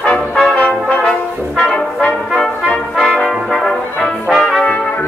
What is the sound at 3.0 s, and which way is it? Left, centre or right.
Brass instrument, centre.